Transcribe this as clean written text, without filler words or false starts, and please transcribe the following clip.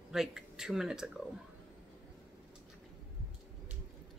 Like 2 minutes ago.